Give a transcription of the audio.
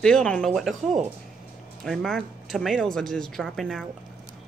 Still don't know what to cook. And my tomatoes are just dropping out.